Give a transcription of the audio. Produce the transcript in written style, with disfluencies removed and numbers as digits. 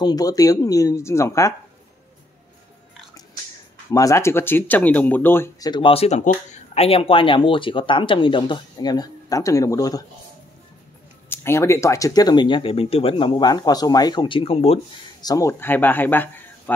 Không vỡ tiếng như những dòng khác. Mà giá chỉ có 900.000 đồng một đôi, sẽ được bao ship toàn quốc. Anh em qua nhà mua chỉ có 800.000 đồng thôi anh em nhé, 800.000 đồng một đôi thôi. Anh em hãy điện thoại trực tiếp cho mình nhé, để mình tư vấn mà mua bán qua số máy 0904 61 2323. Và